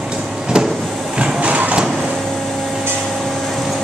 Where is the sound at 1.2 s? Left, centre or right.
Right.